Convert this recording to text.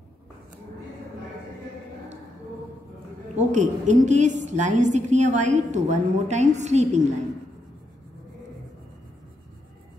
Okay, in case lines दिख रही है वाइट तो one more time sleeping line.